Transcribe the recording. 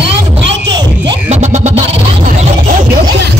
NYK.